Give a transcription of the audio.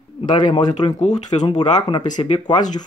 O driver mouse entrou em curto, fez um buraco na PCB quase de